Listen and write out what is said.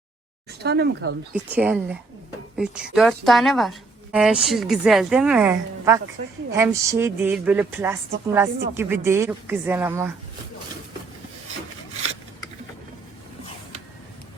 Üç tane mi kalmış? 2.50. 3. 4 tane var. Şu güzel değil mi? Bak hem şey değil, böyle plastik plastik gibi değil. Çok güzel ama.